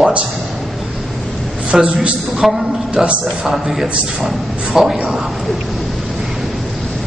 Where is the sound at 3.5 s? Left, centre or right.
Centre.